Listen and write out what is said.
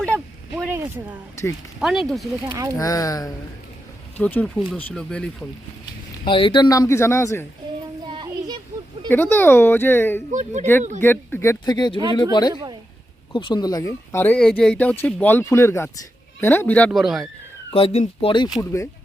ফুলটা পড়ে গেছে গা। ঠিক। অনেক ধরছিল এখানে আর। হ্যাঁ, প্রচুর ফুল ধরছিল, বেলি ফুল। আর এটার নাম কি জানা আছে? এটা তো ওই যে gate gate gate থেকে ঝুলে ঝুলে পড়ে, খুব সুন্দর লাগে। আর এই যে এইটা হচ্ছে বল ফুলের গাছ, তাই না? বিরাট বড় হয়, কয়েকদিন পরেই ফুটবে।